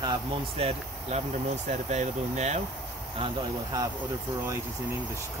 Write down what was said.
Have Munstead, Lavender Munstead available now, and I will have other varieties in English.